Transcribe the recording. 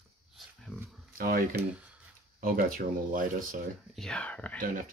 Oh, you can. I'll go through them all later, so yeah, right. Don't have to.